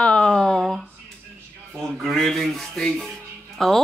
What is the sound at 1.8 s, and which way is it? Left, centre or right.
Speech, centre.